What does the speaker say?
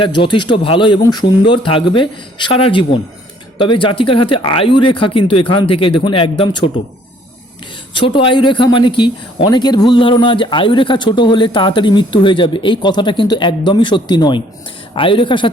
যথেষ্ট ভালো এবং সুন্দর থাকবে সারা জীবন। তবে জাতিকার হাতে আয়ুরেখা কিন্তু এখান থেকে দেখুন একদম ছোট। ছোট আয়ুরেখা মানে কি? অনেকের ভুল ধারণা যে আয়ুরেখা ছোট হলে তাড়াতাড়ি মৃত্যু হয়ে যাবে, এই কথাটা কিন্তু একদমই সত্যি নয়। আয়ুরেখার সাথে